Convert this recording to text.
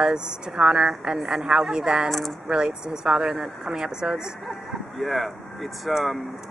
To Connor and how he then relates to his father in the coming episodes? Yeah, it's.